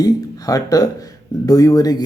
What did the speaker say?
हाट डोईवरी.